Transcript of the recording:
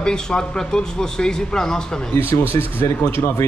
Abençoado para todos vocês e para nós também. E se vocês quiserem continuar vendo